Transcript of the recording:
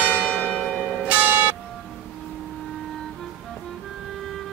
(no speech)